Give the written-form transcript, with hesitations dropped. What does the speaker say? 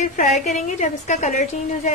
Fry करेंगे जब इसका कलर चेंज हो जाए।